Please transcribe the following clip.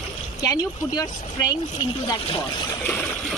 Can you put your strength into that cause?